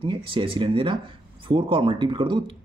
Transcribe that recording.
है, इसे ऐसे रहने देना, 4 का और मल्टीपल कर दो।